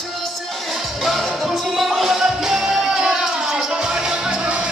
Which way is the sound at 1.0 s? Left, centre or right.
Centre.